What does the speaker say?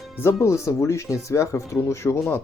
Забили символічні цвяхи в труну сьогунату.